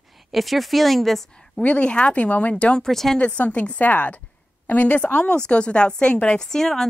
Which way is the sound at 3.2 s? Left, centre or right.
Left.